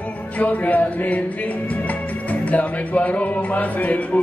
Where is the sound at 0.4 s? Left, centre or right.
Left.